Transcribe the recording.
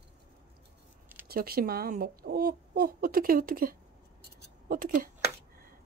적심한 목, 어떡해, 어떡해, 어떡해.